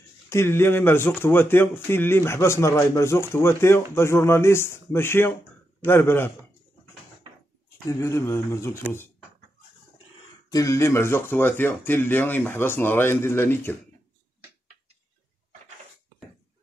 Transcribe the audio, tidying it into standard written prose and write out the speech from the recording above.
Tilelli i Merzuq Twati, tilelli i imeḥbas n ṛṛay. Merzuq Twati d ajurnalist, mačči d arebrab. Libérez Merzouk Touati. Tilelli Merzuq Twati, tilelli i imeḥbas n ṛṛay anda llan ikkel.